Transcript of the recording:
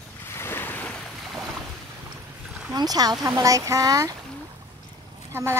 น้องสาวทำอะไรคะ ทำอะไร